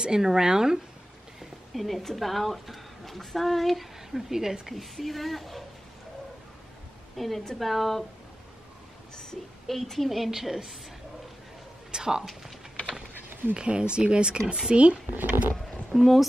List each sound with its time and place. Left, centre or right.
0.0 s a woman's voice: centre
1.4 s a woman's voice: centre
7.2 s a woman's voice: centre
9.1 s speech: centre
9.7 s a woman's voice: centre
11.9 s speech: centre
13.6 s speech: right
15.1 s speech: right
16.0 s a woman's voice: centre